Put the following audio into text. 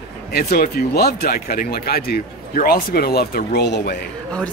And so if you love die cutting like I do, you're also going to love the Roloway. Oh,